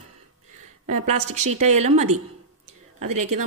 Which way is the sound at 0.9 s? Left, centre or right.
Right.